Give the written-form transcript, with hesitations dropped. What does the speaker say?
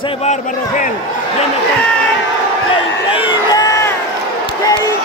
Bárbaro Rogel. Viene contra. ¡Qué increíble! ¡Qué